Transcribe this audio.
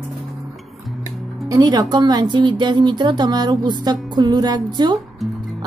એની રકમ વાંચી. વિદ્યાર્થી મિત્રો, તમારું પુસ્તક ખુલ્લું રાખજો.